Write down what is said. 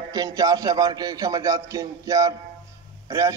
किन, चार साहबान के अखमराजात किन, चार।